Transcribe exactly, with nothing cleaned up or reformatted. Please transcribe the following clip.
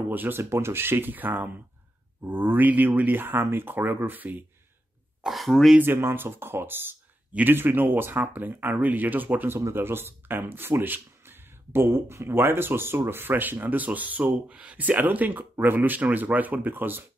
Was just a bunch of shaky cam, really, really hammy choreography, crazy amounts of cuts. You didn't really know what was happening, and really you're just watching something that was just um, foolish. But why this was so refreshing and this was so, you see, I don't think revolutionary is the right word, because